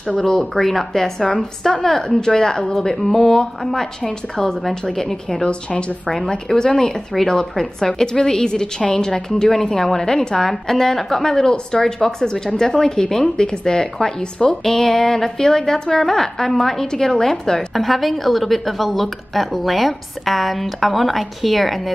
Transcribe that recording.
The little green up there. So I'm starting to enjoy that a little bit more. I might change the colors eventually, get new candles, change the frame. Like, it was only a $3 print, so it's really easy to change and I can do anything I want at any time. And then I've got my little storage boxes, which I'm definitely keeping because they're quite useful. And I feel like that's where I'm at. I might need to get a lamp though. I'm having a little bit of a look at lamps, and I'm on IKEA and there's